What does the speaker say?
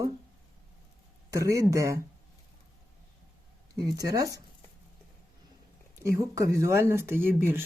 3D. Дивіться, раз. І губка візуально стає більшою.